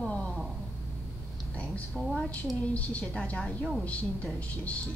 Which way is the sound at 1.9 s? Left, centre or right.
Centre.